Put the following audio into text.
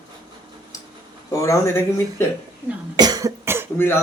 তো রাউন্ড, এটা কি মিথ্যে? না। তুমি।